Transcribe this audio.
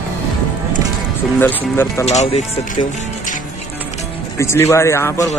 सुंदर सुंदर तालाब देख सकते हो। पिछली बार यहाँ पर।